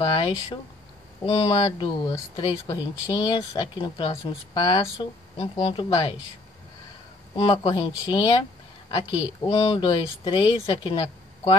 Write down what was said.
Baixo, uma, duas, três correntinhas, aqui no próximo espaço, um ponto baixo, uma correntinha, aqui 1, 2, 3, aqui na